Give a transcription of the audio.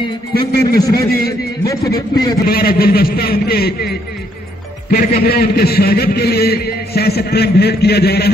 कुंदन मिश्रा जी मुख्य व्यक्ति द्वारा गुलदस्ता उनके कर कमलों उनके स्वागत के लिए शासक प्रेम भेंट किया जा रहा।